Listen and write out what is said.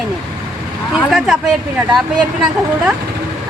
తీసుకొచ్చి అప్పచెప్పినట్టు. అప్పచెప్పినాక కూడా.